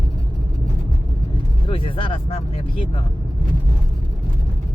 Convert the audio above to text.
Друзі, зараз нам необхідно.